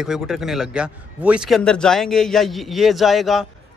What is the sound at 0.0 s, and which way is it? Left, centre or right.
A man's voice, centre.